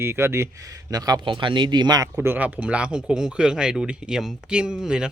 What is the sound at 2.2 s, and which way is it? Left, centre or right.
Speech, right.